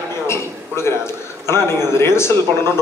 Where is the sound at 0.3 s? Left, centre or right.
Left.